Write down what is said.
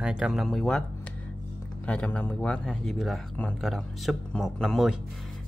250W, 250W ha, JBL Harman Kardon sub 150.